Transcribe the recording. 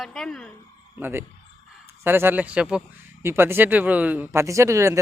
అంటే అది సరే సర్లే చెప్పు. ఈ పత్తి చెట్టు ఇప్పుడు పత్తి చెట్టు చూడు ఎంత.